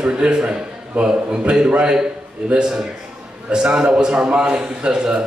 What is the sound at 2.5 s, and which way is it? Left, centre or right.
A man's voice, right.